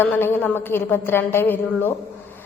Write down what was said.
എന്നുണ്ടെങ്കിൽ നമുക്ക് 22 വരുള്ളൂ.